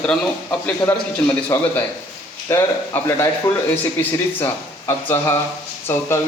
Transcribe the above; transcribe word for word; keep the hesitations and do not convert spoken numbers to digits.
मित्रांनो, आपले खदार्स किचनमध्ये स्वागत आहे. तर आपल्या डाएटफुल रेसिपी सिरीजचा आजचा हा चौथा.